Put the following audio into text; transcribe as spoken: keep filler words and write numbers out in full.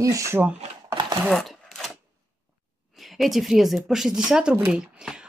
И еще вот. Эти фрезы по шестьдесят рублей.